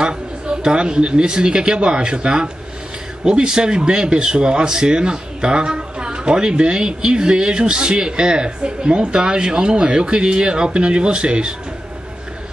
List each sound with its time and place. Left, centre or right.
0.0 s a man's voice: right